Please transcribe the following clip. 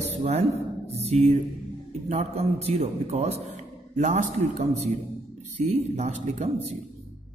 1 0. It not come 0 because lastly will come 0. See, lastly come 0.